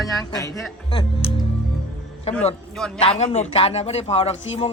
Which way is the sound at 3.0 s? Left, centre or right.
Centre.